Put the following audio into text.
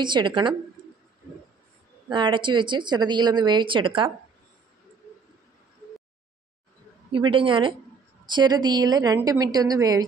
വേവിച്ചെടുക്കണം. അടച്ചു വെച്ച് ചെറുതീയിലൊന്ന് വേവിച്ചെടുക്കാം. ഇവിടെ ഞാൻ ചെറുതീയിൽ 2 മിനിറ്റ് ഒന്ന്.